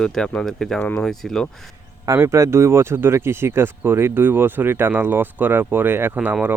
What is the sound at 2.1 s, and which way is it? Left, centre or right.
Speech, right.